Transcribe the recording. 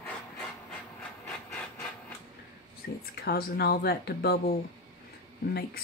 See, it's causing all that to bubble and make